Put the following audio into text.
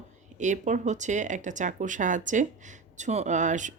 এরপর হচ্ছে একটা চাকুর সাহায্যে।